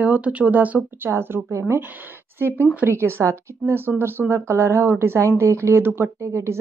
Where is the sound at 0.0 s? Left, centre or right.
Right.